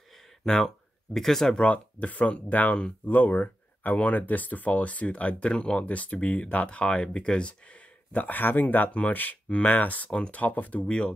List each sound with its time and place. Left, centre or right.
1.1 s speech: centre
1.6 s speech: left
8.1 s speech: left
10.9 s speech: centre